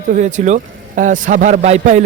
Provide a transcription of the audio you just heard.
হয়েছিল সাভার বাইপাইল।